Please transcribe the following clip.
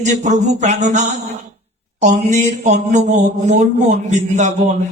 যে প্রভু প্রাণনাথ, অন্যের অন্নমন মোর মন বৃন্দাবন।